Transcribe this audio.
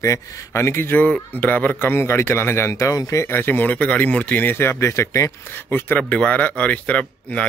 हैं। यानी कि जो ड्राइवर कम गाड़ी चलाना जानता है उनके ऐसे मोड़ों पे गाड़ी मुड़ती नहीं। जैसे आप देख सकते हैं उस तरफ दीवार है और इस तरफ।